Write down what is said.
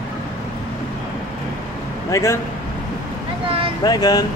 Megan? Megan. Megan.